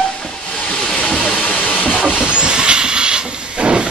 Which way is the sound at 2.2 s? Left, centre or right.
Right.